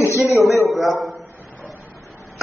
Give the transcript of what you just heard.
心里有没有隔？